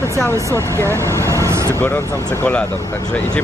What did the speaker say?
Specjały słodkie. Z gorącą czekoladą, także idziemy.